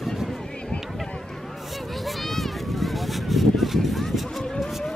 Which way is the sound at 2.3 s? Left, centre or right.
Centre.